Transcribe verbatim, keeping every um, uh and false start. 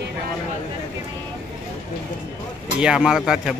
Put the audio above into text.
ये हमारा था।